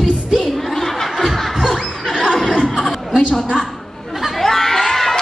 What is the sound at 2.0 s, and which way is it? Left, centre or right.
Neigh, centre.